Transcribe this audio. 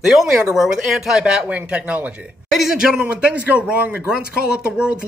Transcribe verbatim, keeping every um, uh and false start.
The only underwear with anti-batwing technology. Ladies and gentlemen, when things go wrong, the grunts call up the world's